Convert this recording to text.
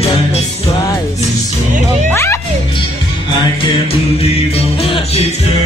That was Christ. I can't believe how much it's.